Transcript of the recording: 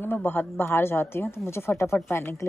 मैं बहुत बाहर जाती हूँ तो मुझे फटाफट पहनने के लिए।